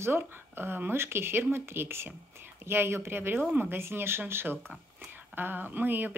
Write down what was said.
Обзор мышки фирмы Trixie. Я ее приобрела в магазине Шиншилка. Мы ее